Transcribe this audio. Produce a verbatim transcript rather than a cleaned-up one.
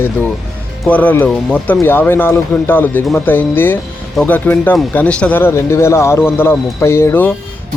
కొర్రలు మొత్తం యాభై నాలుగు క్వింటాలు దిగుమతి అయింది. ఒక క్వింటం కనిష్ట ధర రెండు వేల ఆరు వందల ముప్పై ఏడు.